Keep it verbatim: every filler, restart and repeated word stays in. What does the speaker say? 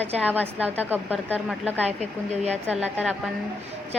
चहा वाचला होता कब्बर, तर म्हटलं काय फेकून देऊया, चला तर आपण.